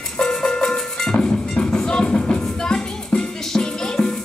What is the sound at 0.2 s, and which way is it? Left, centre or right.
Music, centre.